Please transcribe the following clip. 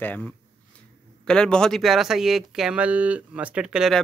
है। कलर बहुत ही प्यारा सा ये camel mustard colour है।